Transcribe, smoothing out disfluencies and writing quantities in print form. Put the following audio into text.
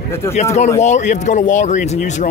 You have to go to Walgreens and use your own.